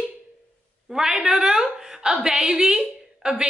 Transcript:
Right, Nunu? A baby. A big.